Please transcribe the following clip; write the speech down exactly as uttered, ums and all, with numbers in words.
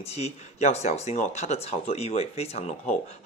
七，要小心哦，它的炒作意味非常浓厚。